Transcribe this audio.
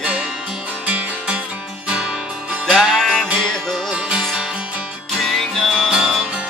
Thine is the kingdom.